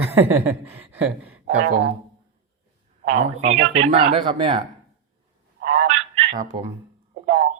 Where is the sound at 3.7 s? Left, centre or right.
Right.